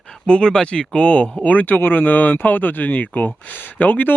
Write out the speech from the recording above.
모글밭이 있고 오른쪽으로는 파우더존이 있고, 여기도.